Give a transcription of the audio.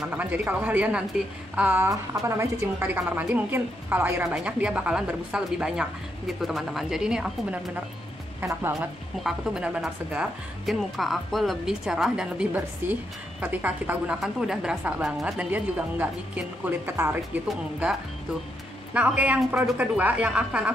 Teman-teman. Jadi kalau kalian nanti apa namanya, cuci muka di kamar mandi, mungkin kalau airnya banyak dia bakalan berbusa lebih banyak gitu teman-teman. Jadi ini aku benar-benar enak banget, muka aku tuh benar-benar segar, mungkin muka aku lebih cerah dan lebih bersih ketika kita gunakan tuh udah berasa banget, dan dia juga nggak bikin kulit ketarik gitu, enggak tuh. Nah oke, yang produk kedua yang akan